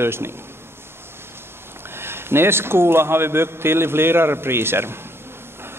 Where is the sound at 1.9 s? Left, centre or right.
Right.